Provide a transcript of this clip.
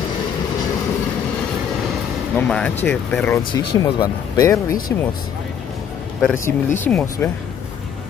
No manches, perroncísimos, banda. Perrísimos. Perrisimilísimos, vea.